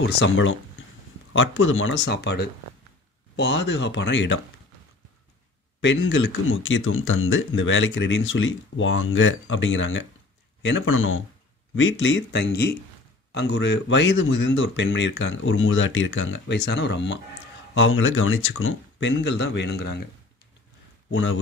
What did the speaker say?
ஒரு சம்பளம், அற்புதமான சாப்பாடு, பாதுகாப்பான இடம், பெண்களுக்கு முக்கியத்துவம் தந்து இந்த வேலைக்கு ரெடின்னு சொல்லி வாங்க அப்படிங்கிறாங்க. என்ன பண்ணணும்? வீட்லேயே தங்கி அங்கே ஒரு வயது முதிர்ந்த ஒரு பெண்மணி இருக்காங்க, ஒரு மூதாட்டி இருக்காங்க, வயசான ஒரு அம்மா, அவங்கள கவனிச்சுக்கணும். பெண்கள் தான் வேணுங்கிறாங்க. உணவு.